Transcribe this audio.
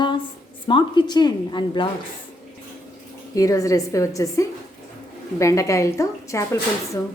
Smart kitchen and blogs. ఈరోజు recipe వచ్చేసి బెండకాయలతో చేపల పులుసు.